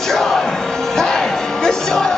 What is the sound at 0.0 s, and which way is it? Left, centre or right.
Music, centre.